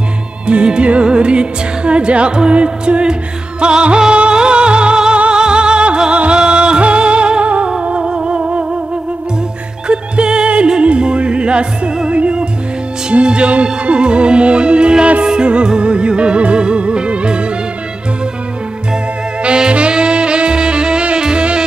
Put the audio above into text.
이별이 찾아올 줄 그때는 몰랐어요. 진정코 몰랐어요.